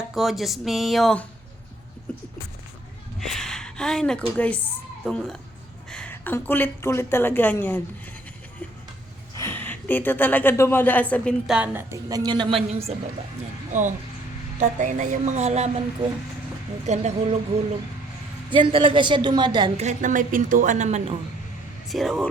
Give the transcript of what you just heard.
Ako, Diyos mio. Ay, nako guys. Ang kulit-kulit talaga niyan. Dito talaga dumadaan sa bintana. Tingnan nyo naman yung sa baba niyan. Oh, tatay na yung mga halaman ko. Ang ganda hulog-hulog. Diyan talaga siya dumadaan kahit na may pintuan naman, oh. Sira ulo.